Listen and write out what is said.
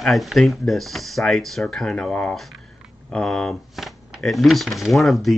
I think the sights are kind of off. At least one of